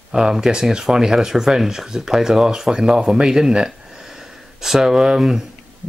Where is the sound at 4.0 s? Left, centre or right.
Centre.